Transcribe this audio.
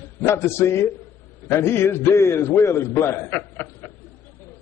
Not to see it. And he is dead as well as blind.